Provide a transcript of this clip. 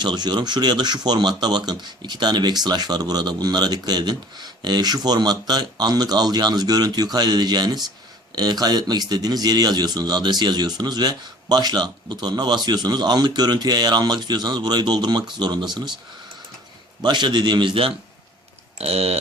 Çalışıyorum. Şuraya da şu formatta bakın, iki tane backslash var burada. Bunlara dikkat edin. Şu formatta anlık alacağınız görüntüyü kaydedeceğiniz, kaydetmek istediğiniz yeri yazıyorsunuz. Adresi yazıyorsunuz ve başla butonuna basıyorsunuz. Anlık görüntüye yer almak istiyorsanız burayı doldurmak zorundasınız. Başla dediğimizde.